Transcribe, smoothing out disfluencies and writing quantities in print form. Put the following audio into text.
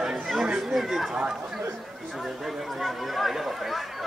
Aile bak.